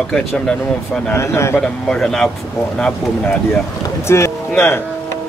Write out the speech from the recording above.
Ɔka kyerɛ me dɛ no mfa na ade na mepɛ dɛ mobɔhwɛ n'apɔw mu na adeɛ a. Nti. Na.